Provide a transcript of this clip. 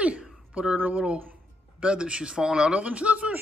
Put her in her little bed that she's falling out of, and that's where